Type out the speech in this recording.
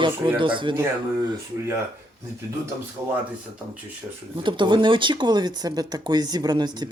Ніякого Що я так, досвіду. Ні, ну, що я не піду там сховатися там чи ще щось. Ну, тобто ви не очікували від себе такої зібраності?